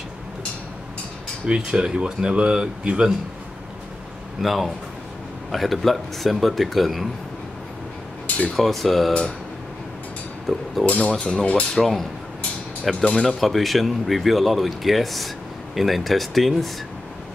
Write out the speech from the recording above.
Which he was never given. Now, I had the blood sample taken because the owner wants to know what's wrong. Abdominal palpation revealed a lot of gas in the intestines.